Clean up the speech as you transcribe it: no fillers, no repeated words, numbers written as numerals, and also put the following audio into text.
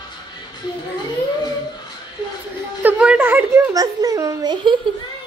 तू बोर्ड हात घेऊन बसलाय मम्मी.